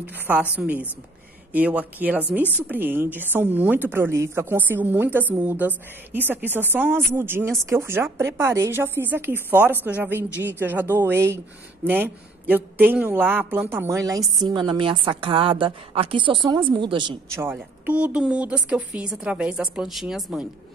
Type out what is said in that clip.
Fácil mesmo. Eu aqui, elas me surpreendem, são muito prolíficas, consigo muitas mudas. Isso aqui só são as mudinhas que eu já preparei, já fiz aqui, fora as que eu já vendi, que eu já doei, né? Eu tenho lá a planta mãe lá em cima na minha sacada. Aqui só são as mudas, gente, olha. Tudo mudas que eu fiz através das plantinhas mãe.